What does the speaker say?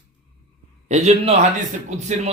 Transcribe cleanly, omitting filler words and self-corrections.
এজন্য হাদিস কুদসির।